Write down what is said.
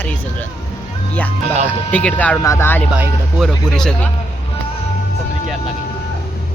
सगळं या बघा, तिकीट काढून आता आले बघा इकडं पोरं पुरी सगळी. पब्लिक यायला लागली.